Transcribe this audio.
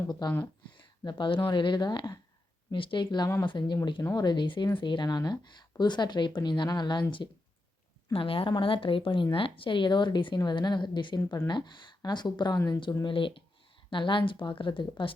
கொடுத்தாங்க. இந்த 11 இலையில தான் மிஸ்டேக் இல்லாமல் நம்ம செஞ்சு முடிக்கணும். ஒரு டிசைன் செய்கிறேன் நான். புதுசாக ட்ரை பண்ணியிருந்தேன், ஆனால் நல்லா இருந்துச்சு. நான் வேறு மாதிரி தான் ட்ரை பண்ணியிருந்தேன். சரி ஏதோ ஒரு டிசைன் வருதுன்னு நான் டிசைன் பண்ணேன். ஆனால் சூப்பராக வந்துருந்துச்சி. உண்மையிலேயே நல்லா இருந்துச்சு பார்க்குறதுக்கு. ஃபஸ்ட்.